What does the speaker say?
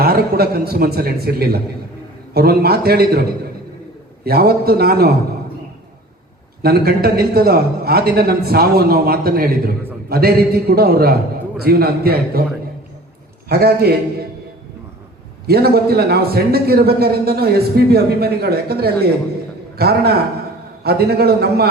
ಯಾರು ಕೂಡ ಕನಸು ಮನಸ್ಸಲ್ಲಿ ಎಣಿಸಿರ್ಲಿಲ್ಲ. ಅವ್ರು ಒಂದು ಮಾತು ಹೇಳಿದ್ರು, ಯಾವತ್ತು ನಾನು ನನ್ನ ಕಂಠ ನಿಲ್ತದೋ ಆ ದಿನ ನನ್ನ ಸಾವು ಅನ್ನೋ ಮಾತನ್ನು ಹೇಳಿದ್ರು. ಅದೇ ರೀತಿ ಕೂಡ ಅವರ ಜೀವನ ಅಂತ್ಯ ಆಯಿತು. ಹಾಗಾಗಿ ಏನೋ ಗೊತ್ತಿಲ್ಲ, ನಾವು ಸಣ್ಣಕ್ಕಿರ್ಬೇಕಾದ್ರಿಂದನೂ SPB ಅಭಿಮಾನಿಗಳು. ಯಾಕಂದ್ರೆ ಅಲ್ಲಿ ಕಾರಣ ಆ ದಿನಗಳು ನಮ್ಮ.